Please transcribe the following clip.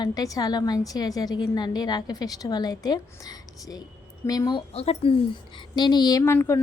అంటే చాలా మంచిగా జరిగిందండి రాఖీ ఫెస్టివల్ అయితే. మేము నేను ఏమనుకున్నా.